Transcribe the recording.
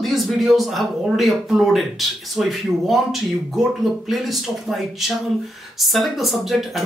These videos I have already uploaded. So if you want, you go to the playlist of my channel, select the subject.